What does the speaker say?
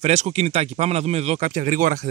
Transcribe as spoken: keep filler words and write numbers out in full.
Φρέσκο κινητάκι. Πάμε να δούμε εδώ κάποια γρήγορα.